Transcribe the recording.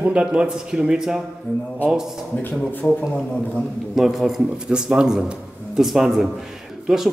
190 Kilometer aus Mecklenburg-Vorpommern, Neubrandenburg. Neubrandenburg. Das ist Wahnsinn. Das ist Wahnsinn. Du hast schon